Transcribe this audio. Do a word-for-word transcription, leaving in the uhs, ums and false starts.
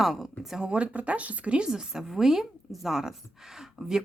І це говорить про те, що, скоріш за все, ви зараз в.